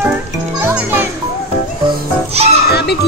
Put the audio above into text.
Rabbit.